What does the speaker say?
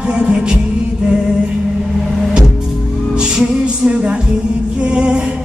나에게 기대 쉴 수가 있게.